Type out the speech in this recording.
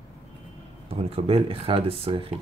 אנחנו נקבל 11 חלקי.